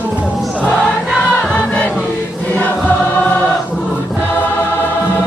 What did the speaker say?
Bwana amenitia mafuta.